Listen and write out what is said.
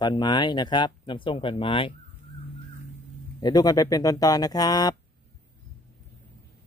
พันไม้นะครับน้ำส้มพันไม้ เดี๋ยวดูกันไปเป็นตอนๆนะครับ